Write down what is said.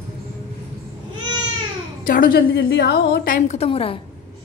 झाड़ू जल्दी जल्दी आओ, टाइम खत्म हो रहा है।